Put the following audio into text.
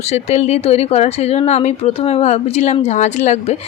সর্ষের তেল দিয়ে তৈরি করা, সেজন্য আমি প্রথমে ভাবছিলাম ঝাঁঝ লাগবে।